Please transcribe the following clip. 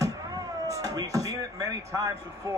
We've seen it many times before.